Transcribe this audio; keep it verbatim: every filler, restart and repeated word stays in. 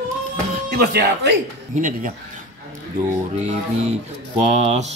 Di ba siya? Ay! Hinay niya. Do, re, mi, fa.